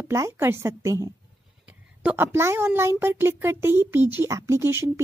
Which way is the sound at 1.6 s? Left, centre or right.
Right.